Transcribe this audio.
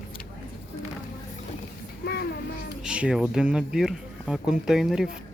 Ще один набір контейнерів.